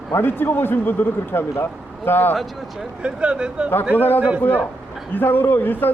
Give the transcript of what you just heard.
많이 찍어보신 분들은 그렇게 합니다. 자, 다 찍었지? 됐어, 됐어. 자, 고생하셨고요. 이상으로 일산.